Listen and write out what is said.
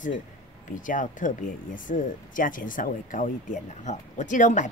是比较特别，也是价钱稍微高一点了哈。我记得我买。